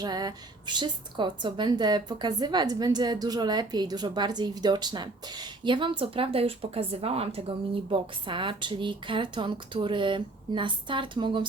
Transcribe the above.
Że wszystko, co będę pokazywać, będzie dużo lepiej, dużo bardziej widoczne. Ja Wam co prawda już pokazywałam tego mini boxa, czyli karton, który na start mogą